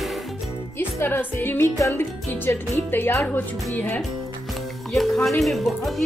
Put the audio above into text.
इस तरह से जिमीकंद की चटनी तैयार हो चुकी है। यह खाने में बहुत ही